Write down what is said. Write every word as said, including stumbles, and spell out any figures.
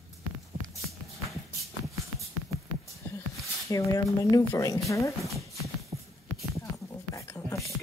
Here we are maneuvering her. I'll move back on. Okay.